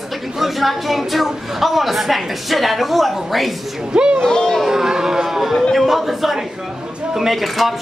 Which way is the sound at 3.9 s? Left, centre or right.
Right.